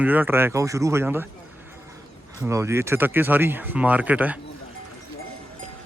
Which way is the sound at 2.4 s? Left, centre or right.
Centre.